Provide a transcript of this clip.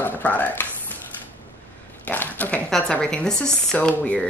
About the products. Yeah, okay, that's everything. This is so weird.